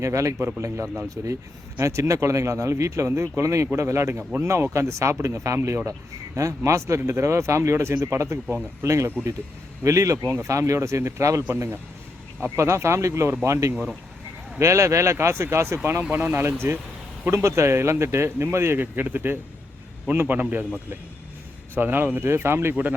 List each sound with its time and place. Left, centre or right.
0.0 s speech: right
1.1 s speech: right
3.1 s speech: right
3.4 s a man's voice: right
21.8 s speech: right
22.7 s a man's voice: right